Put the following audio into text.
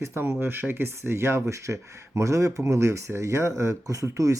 Там ще якесь явище. Можливо, я помилився. Я консультуюся.